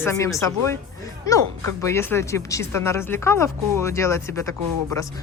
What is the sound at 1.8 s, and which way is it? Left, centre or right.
Speech, centre.